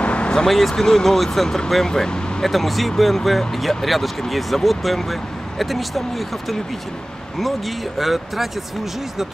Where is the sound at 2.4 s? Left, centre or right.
Centre.